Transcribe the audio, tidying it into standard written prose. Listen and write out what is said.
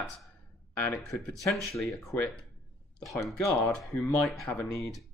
And it could potentially equip the Home Guard, who might have a need.